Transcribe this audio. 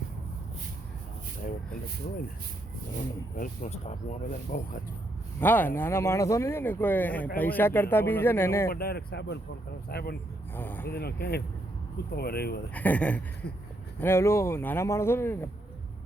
Driver conductor હોય ને, હેલ્પનો staff, હું આ બધાને બહુ સાચું. હા, નાના માણસોને છે ને કોઈ પૈસા કરતા બી છે ને એને ડાયરેક્ટ સાહેબને ફોન કરો, સાહેબને સુધીનો ક્યાંય સૂતો હોય રવિવારે. અને ઓલું નાના માણસો ને.